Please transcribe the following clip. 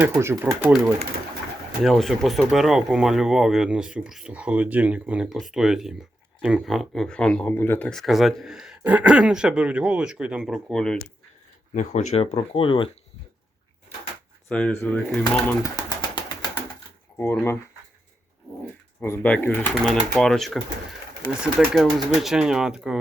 Не хочу проколювати. Я ось пособирав, помалював і однесу просто в холодильник, вони постоять їм. Їм хана буде, так сказати. Ну, ще беруть голочку і там проколюють. Не хочу я проколювати. Це є великий мамонт корма. Узбеки вже ж у мене парочка. Ось таке узбеченятко.